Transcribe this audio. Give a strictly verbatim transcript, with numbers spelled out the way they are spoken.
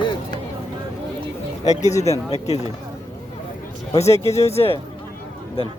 এক কেজি দেন, এক কেজি হয়েছে, এক কেজি হয়েছে, দেন।